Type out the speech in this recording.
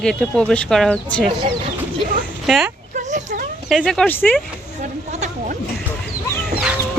গেটে প্রবেশ করা হচ্ছে। হ্যাঁ, এই যে করছি।